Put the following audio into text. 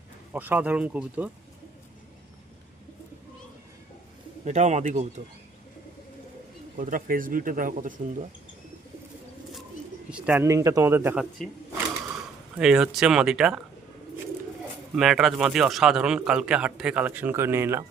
অসাধারণ কবুতর। এটাও মাদি কবুতর। কতটা ফেস বিউটি দেখো, কত সুন্দর। স্ট্যান্ডিংটা তোমাদের দেখাচ্ছি। এই হচ্ছে মাদিটা, ম্যাটরাজ মাদি, অসাধারণ। কালকে হাট থেকে কালেকশন করে নিয়ে এলাম।